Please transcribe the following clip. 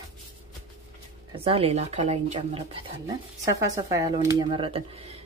ከዛ ሌላ ከላይ እንጨምርበታለን። ሰፋ ሰፋ ያለውን እየመረጥን።